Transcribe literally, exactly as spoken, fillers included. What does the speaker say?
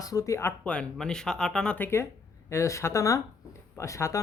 রতি আট পয়েন্ট, মানে আট আনা থেকে সাত আনা, সাত।